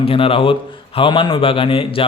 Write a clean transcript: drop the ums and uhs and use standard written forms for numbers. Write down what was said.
घेणार आहोत. हवामान विभागाने ज्या